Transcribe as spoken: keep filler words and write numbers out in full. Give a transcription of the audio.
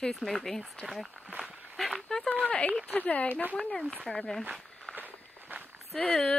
Two smoothies today. That's all I ate today. No wonder I'm starving. So.